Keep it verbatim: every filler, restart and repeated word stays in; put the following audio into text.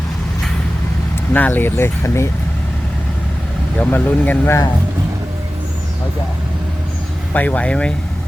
หน้าเลดเลยคันนี้ เดี๋ยวมาลุ้นกันว่า เขาจะไปไหวไหม